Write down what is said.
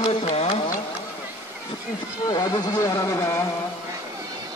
와주시기 바랍니다.